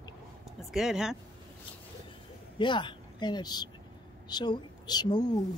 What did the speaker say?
That's good, huh? Yeah, and it's so smooth.